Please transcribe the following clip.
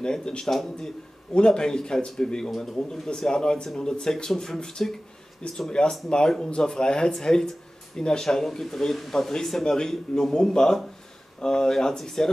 Entstanden die Unabhängigkeitsbewegungen. Rund um das Jahr 1956 ist zum ersten Mal unser Freiheitsheld in Erscheinung getreten, Patrice Emery Lumumba. Er hat sich sehr